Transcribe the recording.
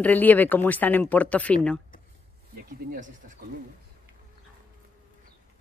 Relieve cómo están en Portofino. Y aquí tenías estas columnas.